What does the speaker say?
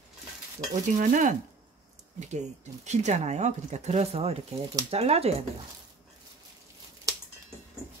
오징어는 이렇게 좀 길잖아요. 그러니까 들어서 이렇게 좀 잘라줘야 돼요.